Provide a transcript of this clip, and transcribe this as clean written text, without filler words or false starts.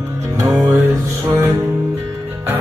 No, it's sweat.